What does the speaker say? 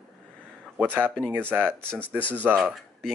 What's happening is that since this is being